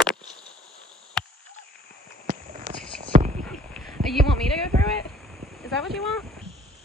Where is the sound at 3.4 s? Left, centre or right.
Centre.